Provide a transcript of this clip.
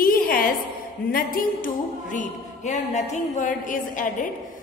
He has nothing to read. Here nothing word is added.